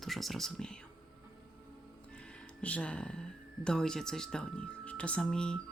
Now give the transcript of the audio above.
Dużo zrozumieją, że dojdzie coś do nich. Czasami.